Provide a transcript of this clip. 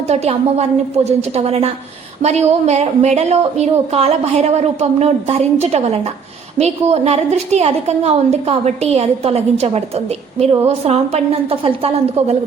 తోటి అమ్మవారిని పూజించటం వలన మరియు మెడలో మీరు కాలభైరవ రూపంలో ధరించుట వలన మీకు నరదృష్టి అధికంగా ఉంది కాబట్టి అది తొలగించబడుతుంది. మీరు శ్రమ పడినంత ఫలితాలు అందుకోగలుగుతారు.